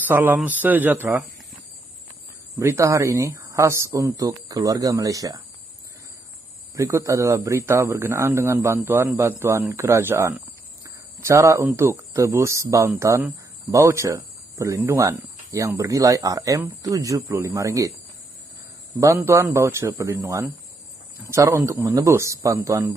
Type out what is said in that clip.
Salam sejahtera. Berita hari ini khas untuk keluarga Malaysia. Berikut adalah berita berkenaan dengan bantuan-bantuan kerajaan. Cara untuk tebus bantuan baucer perlindungan yang bernilai RM75. Bantuan baucer perlindungan. Cara untuk menebus bantuan.